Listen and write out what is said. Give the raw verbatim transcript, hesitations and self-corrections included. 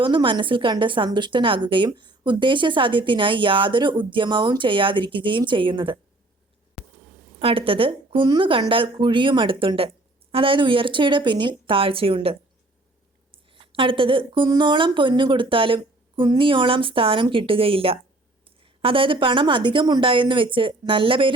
മനസ്സിൽ കണ്ട് സന്തുഷ്ടനാകുകയും ഉദ്ദേശസാധ്യത്തിനായി യാതൊരു ഉദ്യമവും ചെയ്യാതിരിക്കുകയും ചെയ്യുന്നത്. അടുത്തത്, കുന്നു കണ്ടാൽ കുഴിയും അടുത്തുണ്ട്. അതായത് ഉയർച്ചയുടെ പിന്നിൽ താഴ്ചയുണ്ട്. അടുത്തത്, കുന്നോളം പൊന്നു കൊടുത്താലും കുന്നിയോളം സ്ഥാനം കിട്ടുകയില്ല. അതായത് പണം അധികമുണ്ടായെന്ന് വെച്ച് നല്ല പേര്.